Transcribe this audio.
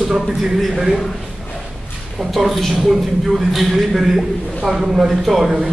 Troppi tiri liberi, 14 punti in più di tiri liberi valgono una vittoria.